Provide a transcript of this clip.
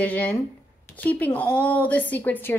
Keeping all the secrets to